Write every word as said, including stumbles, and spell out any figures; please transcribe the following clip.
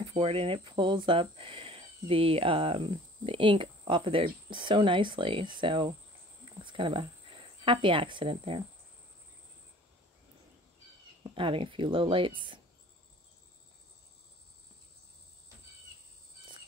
Board, and it pulls up the, um, the ink off of there so nicely. So it's kind of a happy accident there. Adding a few low lights.